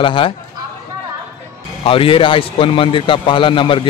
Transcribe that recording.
है। और ये रहा इस्कॉन मंदिर का पहला नंबर।